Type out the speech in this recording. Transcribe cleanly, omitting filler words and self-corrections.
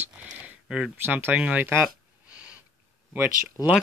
Or something like that. Which,